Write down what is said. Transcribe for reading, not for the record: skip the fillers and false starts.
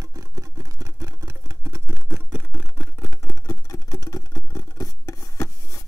(no speech)